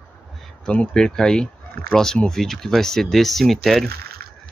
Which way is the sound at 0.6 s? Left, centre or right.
Centre.